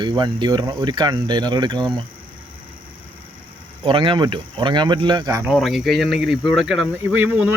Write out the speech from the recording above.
ഈ വണ്ടി ഒരു കണ്ടെയ്നർ എടുക്കണം. നമ്മൾ ഉറങ്ങാൻ പറ്റുമോ? ഉറങ്ങാൻ പറ്റില്ല. കാരണം ഉറങ്ങിക്കഴിഞ്ഞിട്ടുണ്ടെങ്കിൽ ഇപ്പോൾ ഇവിടെ കിടന്ന് ഇപ്പോൾ ഈ 3